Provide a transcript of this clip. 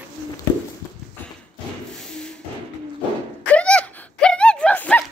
Кірді, кірдік, достар.